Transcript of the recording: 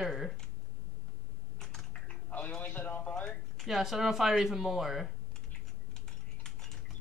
Oh, you want me to set it on fire? Yeah, set it on fire even more.